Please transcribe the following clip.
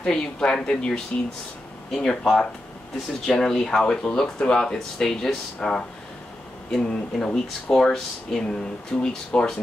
After you've planted your seeds in your pot, this is generally how it will look throughout its stages. In a week's course, in 2 weeks course, in